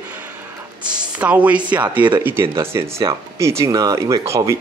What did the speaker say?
稍微下跌的一点的现象。毕竟呢，因为 COVID。